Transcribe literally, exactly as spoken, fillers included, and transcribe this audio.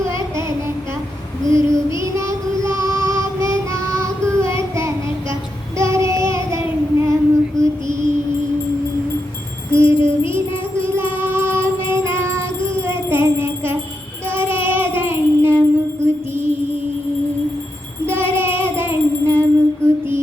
ತನಕ, ಗುರುವಿನ ಗುಲಾಮನಾಗುವ ತನಕ ದೊರೆಯದಣ್ಣ ಮುಕುತಿ. ಗುರುವಿನ ಗುಲಾಮನಾಗುವ ತನಕ ದೊರೆಯದಣ್ಣ ಮುಕುತಿ, ದೊರೆಯದಣ್ಣ ಮುಕುತಿ.